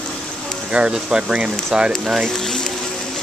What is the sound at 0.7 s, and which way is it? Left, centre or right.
Speech, right.